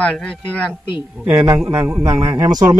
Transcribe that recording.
Re Terangpi. Nang hem asor.